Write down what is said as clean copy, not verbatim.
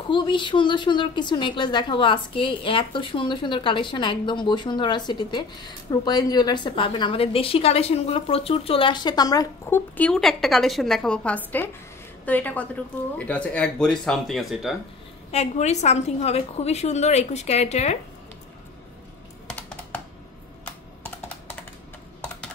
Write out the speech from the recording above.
খুবই সুন্দর সুন্দর কিছু নেকলেস দেখাবো আজকে। এত সুন্দর সুন্দর কালেকশন একদম বসুন্ধরা সিটিতে রূপায়ণ জুয়েলার্সে পাবেন। আমাদের দেশি কালেকশনগুলো প্রচুর চলে আসছে, তো আমরা খুব কিউট একটা কালেকশন দেখাবো ফার্স্টে। তো এটা কতটুকু? এটা আছে এক ভরি সামথিং আছে। এটা এক ভরি সামথিং হবে, খুবই সুন্দর 21 ক্যারেটের।